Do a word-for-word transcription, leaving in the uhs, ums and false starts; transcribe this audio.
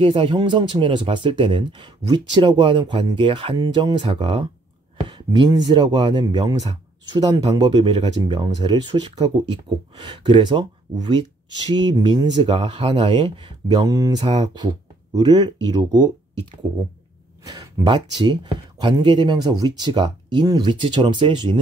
관계사 형성 측면에서 봤을 때는 which라고 하는 관계 한정사가 means라고 하는 명사, 수단 방법의 의미를 가진 명사를 수식하고 있고, 그래서 which means가 하나의 명사구를 이루고 있고, 마치 관계대명사 which가 in which처럼 쓰일 수 있는.